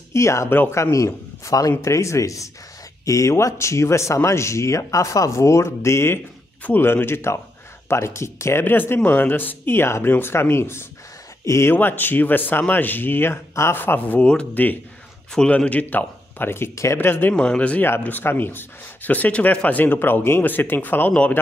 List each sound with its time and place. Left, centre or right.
0.1 s speech: left
0.5 s speech: left
0.7 s speech: left
11.7 s speech: left
17.3 s speech: centre
17.8 s speech: left